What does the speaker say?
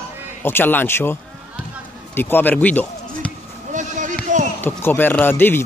Occhio al lancio. Di qua per Guido. Tocco per Devi.